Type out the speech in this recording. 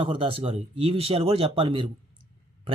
దాస్ గారు, ఈ విషయాలు కూడా చెప్పాలి మీరు.